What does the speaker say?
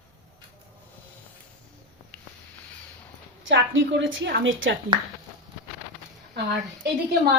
চাটনি করেছি, আমের চাটনি। আর এদিকে মা